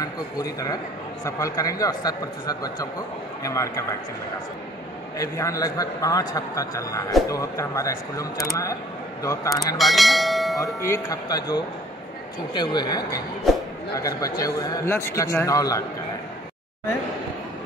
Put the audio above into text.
को पूरी तरह सफल करेंगे और 100% बच्चों को MR का वैक्सीन लगा सकते हैं। अभियान लगभग 5 हफ्ता चलना है। 2 हफ्ता हमारा स्कूलों में चलना है, 2 हफ्ता आंगनबाड़ी में और 1 हफ्ता जो छूटे हुए हैं कहीं अगर बचे हुए हैं। लक्ष्य कितना है? 9 लाख का है।